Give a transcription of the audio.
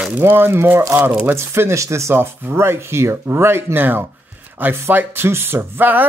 One more auto. Let's finish this off right here, right now. I fight to survive.